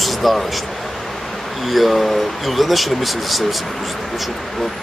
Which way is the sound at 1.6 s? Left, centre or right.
Centre.